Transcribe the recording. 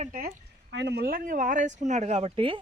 అంటే ఆయన ముల్లంగి వారేసుకున్నాడు కాబట్టి.